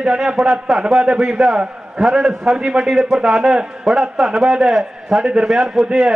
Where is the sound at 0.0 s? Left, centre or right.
Centre.